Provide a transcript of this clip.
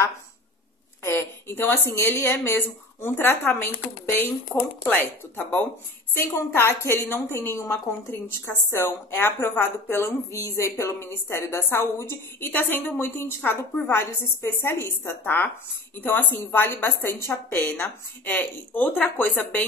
Então, assim, ele é mesmo um tratamento bem completo, tá bom? Sem contar que ele não tem nenhuma contraindicação, é aprovado pela Anvisa e pelo Ministério da Saúde e tá sendo muito indicado por vários especialistas, tá? Então, assim, vale bastante a pena. Outra coisa bem